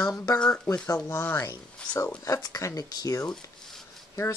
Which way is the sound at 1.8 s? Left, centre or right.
Centre.